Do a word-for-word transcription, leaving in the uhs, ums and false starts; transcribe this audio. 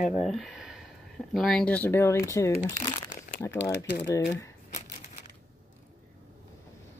I have a learning disability too, like a lot of people do.